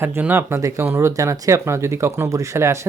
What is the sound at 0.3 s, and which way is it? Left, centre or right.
Speech, right.